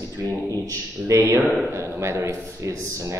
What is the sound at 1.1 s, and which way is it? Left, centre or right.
A man's voice, right.